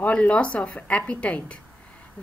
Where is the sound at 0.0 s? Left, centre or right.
Centre.